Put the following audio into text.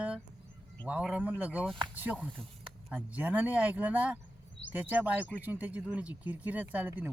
वावरा म्हणलं गवत चेक होतं आणि ज्यानं नाही ऐकलं ना त्याच्या बायकोची आणि त्याची दोन्हीची किरकिरच चालत नाही.